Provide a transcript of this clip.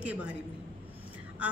के बारे में।